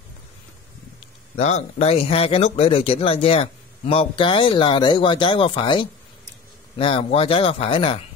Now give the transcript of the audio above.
Đó, đây hai cái nút để điều chỉnh laser. Một cái là để qua trái qua phải nè, qua trái qua phải nè.